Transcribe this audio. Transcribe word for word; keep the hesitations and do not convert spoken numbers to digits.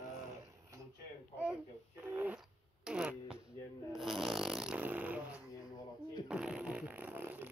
Mûçeyên paşekewtkirî yên yên welatiyên.